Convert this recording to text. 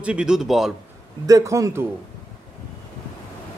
ବିଦ୍ୟୁତ ବଲ୍ବ। ଦେଖନ୍ତୁ।